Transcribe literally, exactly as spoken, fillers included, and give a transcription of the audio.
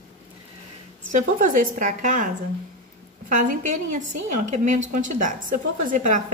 Se eu for fazer isso pra casa, faz inteirinho assim, ó, que é menos quantidade. Se eu for fazer pra